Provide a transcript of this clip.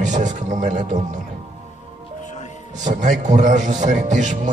Mărturisesc în numele Domnului. Să n-ai curajul să ridici mâna.